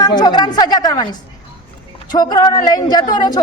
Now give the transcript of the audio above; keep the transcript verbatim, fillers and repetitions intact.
છોકરાને સજા કરવાની છે. છોકરાઓને લઈને જતો રહે.